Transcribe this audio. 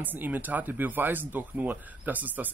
Imitate beweisen doch nur, dass es das